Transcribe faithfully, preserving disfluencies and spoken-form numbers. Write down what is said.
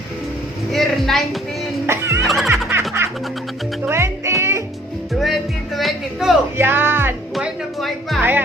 Year nineteen twenty. twenty twenty-two. Yan. Buhay na buhay pa. Ayan.